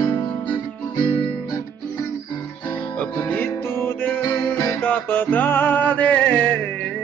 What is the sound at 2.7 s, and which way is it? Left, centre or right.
Music, left.